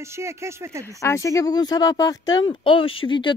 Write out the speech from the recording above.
Şeye keşfete düşmüş. Ayşe bugün sabah baktım. O şu video.